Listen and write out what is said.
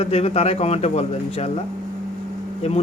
দেখবেন তারাই কমেন্টে বলবেন ইনশাআল্লাহ। এই।